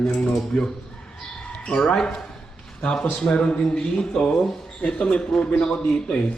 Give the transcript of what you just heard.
Kanyang nobyo. Alright. Tapos meron din dito. Ito, may proven ako dito eh.